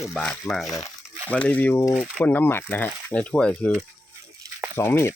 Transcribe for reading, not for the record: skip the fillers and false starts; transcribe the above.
บาดมากเลย มารีวิวพ่นน้ำหมักนะฮะ ในถ้วยคือ สองมีด